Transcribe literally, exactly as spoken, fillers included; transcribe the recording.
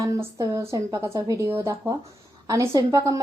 मस्त स्वयंपाकाचा व्हिडिओ दाखवा. आणि स्वयंपाकामध्ये.